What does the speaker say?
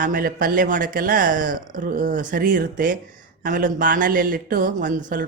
ಆಮೇಲೆ ಪಲ್ಯ ಮಾಡೋಕ್ಕೆಲ್ಲ ಸರಿ ಇರುತ್ತೆ. ಆಮೇಲೆ ಒಂದು ಬಾಣಲೆಯಲ್ಲಿಟ್ಟು ಒಂದು ಸ್ವಲ್ಪ.